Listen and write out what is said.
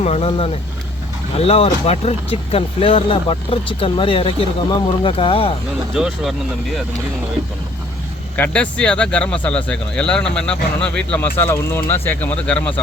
மனம் தானே. நல்லா ஒரு பட்டர் சிக்கன் ஃப்ளேவரில் பட்டர் சிக்கன் மாதிரி இறக்கியிருக்கோமா முருங்கைக்காய். இன்னும் இந்த ஜோஷ் வரணும் தம்பி, அது முடியும் நம்ம வெயிட் பண்ணணும். கடைசியாக தான் கரம் மசாலா சேர்க்கணும். எல்லாரும் நம்ம என்ன பண்ணணும்னா, வீட்டில் மசாலா ஒன்று ஒன்றா சேர்க்கும் போது கரம் மசாலா.